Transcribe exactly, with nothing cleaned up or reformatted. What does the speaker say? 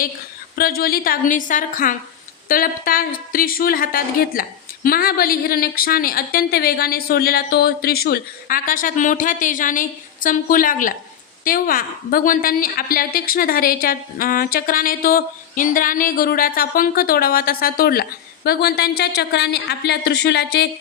एक प्रज्वलित अग्नीसारखा तळपता त्रिशूल हातात घेतला. महाबली हिरण्यक्षाने अत्यंत वेगाने सोडलेला तो त्रिशूल आकाशात मोठ्या तेजाने चमकू लागला. तेव्हा भगवंतांनी आपल्या तीक्ष्ण धारेच्या चक्राने तो इंद्राने गरुडाचा पंख तोडावा तसा तोडला. भगवंतांच्या चक्राने आपल्या त्रिशूलाचे.